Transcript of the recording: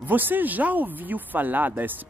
Você já ouviu falar da